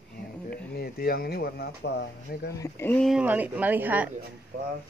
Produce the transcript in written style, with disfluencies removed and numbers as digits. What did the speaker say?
Ini tiang ini warna apa? Ini kan Ini melihat. Diampas.